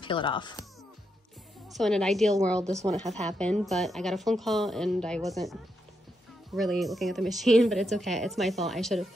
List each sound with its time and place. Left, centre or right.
0.0 s speech: centre
1.7 s a woman's voice: centre